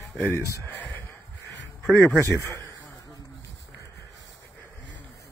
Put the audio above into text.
It is pretty impressive.